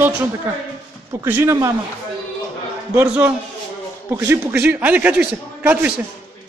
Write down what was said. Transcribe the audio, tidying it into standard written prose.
Точно така. Покажи на мама. Бързо. Покажи, покажи. Айде, качвай се. Качвай се.